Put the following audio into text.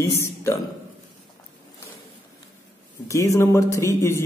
Turn. Gauge number 3 is